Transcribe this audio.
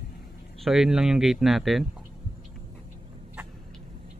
So ayun lang yung gate natin.